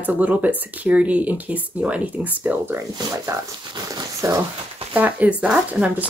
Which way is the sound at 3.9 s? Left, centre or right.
Right.